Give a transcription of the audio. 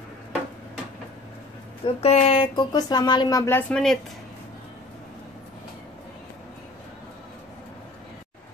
Oke, kukus selama 15 menit.